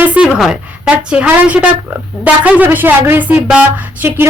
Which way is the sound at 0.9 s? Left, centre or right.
Centre.